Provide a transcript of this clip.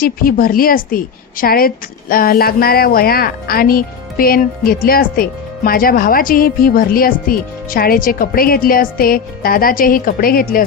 Fee भरली असती, शाळेत लागणाऱ्या वह्या आणि पेन घेतले असते. माझ्या भावाचीही फी भरली असती, शाळेचे कपडे घेतले असते, दादाचेही कपडे घेतले असते.